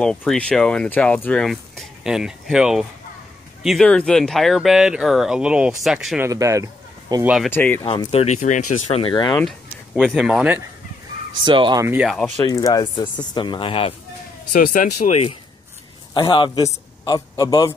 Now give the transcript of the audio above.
Little pre-show in the child's room, and he'll either the entire bed or a little section of the bed will levitate 33 inches from the ground with him on it. So yeah, I'll show you guys the system I have. So essentially, I have this up above.